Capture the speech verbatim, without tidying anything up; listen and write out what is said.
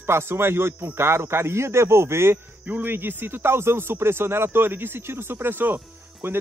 Passou um R oito pra um cara, o cara ia devolver, e o Luiz disse, tu tá usando supressor nela? Tô. Ele disse, tira o supressor. Quando ele